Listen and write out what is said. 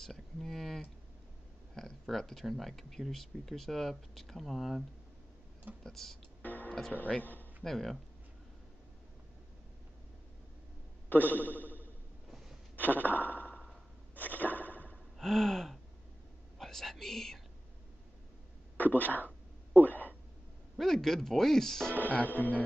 Sec. I forgot to turn my computer speakers up. Come on. That's about right. There we go. トシ、サッカー好きか？ What does that mean? 久保さん、俺。 Really good voice acting there.